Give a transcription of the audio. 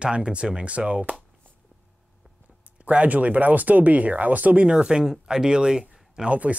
Time consuming. So gradually, but I will still be here. I will still be nerfing, ideally, and hopefully